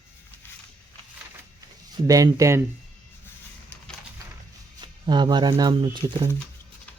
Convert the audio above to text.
બેન 10. આ મારા નામનું ચિત્ર.